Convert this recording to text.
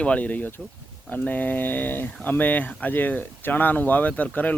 વાળી રહ્યો છું અને અમે આજે ચણાનું વાવેતર કરેલું.